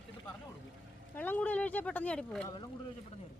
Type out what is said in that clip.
ഇത് പറഞ്ഞു കൊടുക്കും. വെള്ളം കൂടുതൽ ഒഴിച്ചാൽ പെട്ടെന്ന് ചാടി പോകും. വെള്ളം കൂടുതൽ ഒഴിച്ചാൽ പെട്ടെന്ന്.